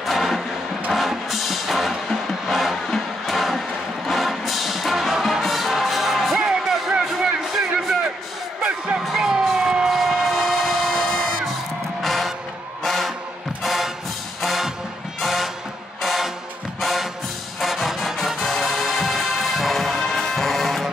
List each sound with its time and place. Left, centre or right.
0.0 s a sound: centre
0.9 s music: centre
6.4 s a sound: centre
8.6 s music: right
9.0 s emergency vehicle: centre
9.9 s vehicle: centre
11.0 s music: centre